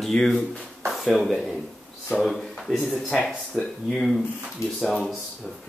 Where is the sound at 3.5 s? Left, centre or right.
Left.